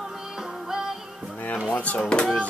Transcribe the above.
Man wants to lose.